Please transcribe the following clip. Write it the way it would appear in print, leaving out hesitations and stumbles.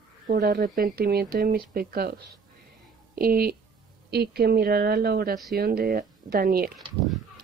Por arrepentimiento de mis pecados, y que mirara la oración de Daniel.